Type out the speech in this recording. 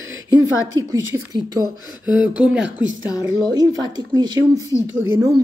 Infatti qui c'è scritto come acquistarlo. Infatti qui c'è un sito che non